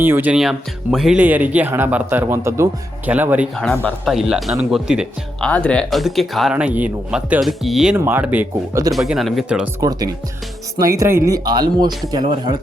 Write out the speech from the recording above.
ಯೋಜನೆಯ ಮಹಿಳೆಯರಿಗೆ ಹಣ ಬರ್ತಾ ಇರುವಂಥದ್ದು, ಕೆಲವರಿಗೆ ಹಣ ಬರ್ತಾ ಇಲ್ಲ, ನನಗೆ ಗೊತ್ತಿದೆ. ಆದರೆ ಅದಕ್ಕೆ ಕಾರಣ ಏನು ಮತ್ತು ಅದಕ್ಕೆ ಏನು ಮಾಡಬೇಕು, ಅದ್ರ ಬಗ್ಗೆ ನಾನು ನಿಮಗೆ ತಿಳಿಸ್ಕೊಡ್ತೀನಿ ಸ್ನೇಹಿತರೆ. ಇಲ್ಲಿ ಆಲ್ಮೋಸ್ಟ್ ಕೆಲವರು ಹೇಳ್ತಾರೆ.